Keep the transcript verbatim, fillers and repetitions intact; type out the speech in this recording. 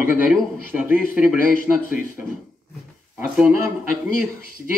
Благодарю, что ты истребляешь нацистов. А то нам от них здесь.